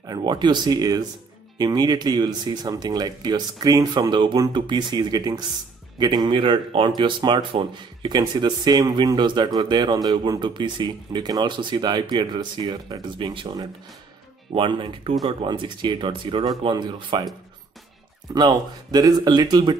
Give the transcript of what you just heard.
And what you see is, immediately you will see something like your screen from the Ubuntu PC is getting mirrored onto your smartphone. You can see the same windows that were there on the Ubuntu PC, and you can also see the IP address here that is being shown at 192.168.0.105. Now there is a little bit